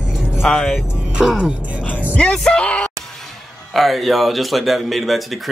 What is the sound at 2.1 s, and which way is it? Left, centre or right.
Music, centre.